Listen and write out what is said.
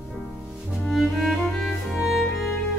(no speech)